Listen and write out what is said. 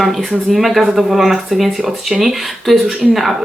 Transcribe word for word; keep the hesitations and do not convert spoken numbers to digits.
Jestem z niej mega zadowolona, chcę więcej odcieni. Tu jest już inny.